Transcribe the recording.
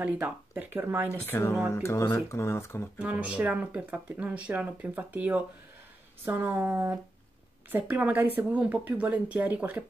Perché ormai nessuno è più così. Che non ne nascono più Non come loro. usciranno più, infatti, non usciranno più. Infatti io sono... Se prima magari seguivo un po' più volentieri qualche